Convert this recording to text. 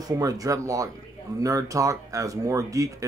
For more Dredlok Nerd Talk as more geek